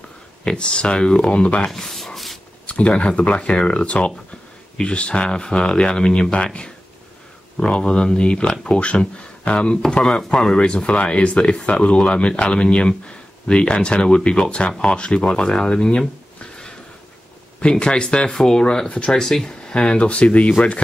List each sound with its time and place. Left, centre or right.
0.5 s speech: centre
1.7 s a sound: centre
2.6 s speech: left
17.6 s speech: centre
19.1 s speech: centre; by 20.8 s left